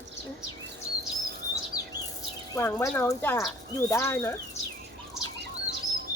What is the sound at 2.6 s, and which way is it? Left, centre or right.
Speech, centre.